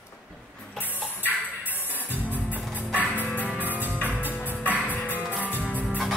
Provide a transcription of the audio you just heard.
(no speech)